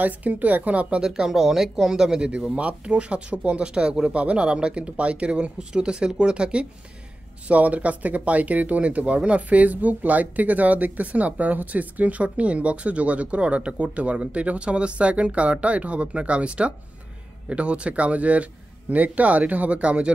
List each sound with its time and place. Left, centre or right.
0.0 s a woman's voice: right
0.8 s speech: centre
2.2 s speech: right